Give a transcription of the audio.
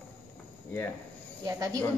Ya. Ya, tadi.